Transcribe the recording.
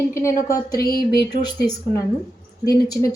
దీనికి నేను ఒక 3 బీట్రూట్స్ తీసుకున్నాను. దీన్ని చిన్న